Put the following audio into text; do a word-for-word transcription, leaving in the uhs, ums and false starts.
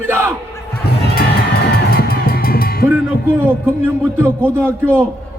그래놓고 금년부터 고등학교.